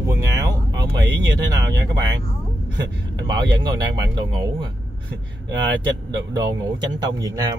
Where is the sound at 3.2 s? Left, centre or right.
Centre.